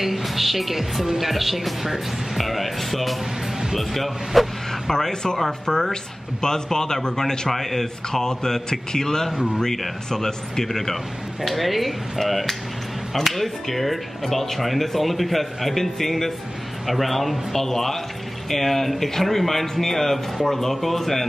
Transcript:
Shake it, so we gotta shake it first. All right, so let's go. All right, so our first BuzzBall that we're going to try is called the Tequila Rita. So let's give it a go. Okay, ready? All right. I'm really scared about trying this only because I've been seeing this around a lot and it kind of reminds me of Four Locos, and